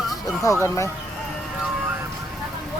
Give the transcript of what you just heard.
เป็นเท่ากันไหม